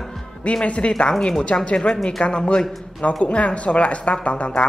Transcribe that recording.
Dimensity 8100 trên Redmi K50 nó cũng ngang so với lại Snap 888.